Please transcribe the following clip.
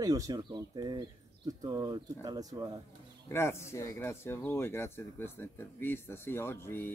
Prego, signor Conte, tutta la sua... Grazie, grazie a voi, grazie di questa intervista. Sì, oggi